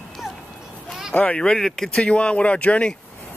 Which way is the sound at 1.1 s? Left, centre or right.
Centre.